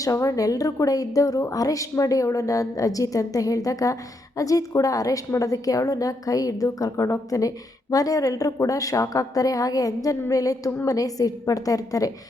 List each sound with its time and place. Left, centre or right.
0.0 s a woman's voice: left